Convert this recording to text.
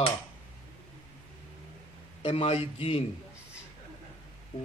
Emayiddin.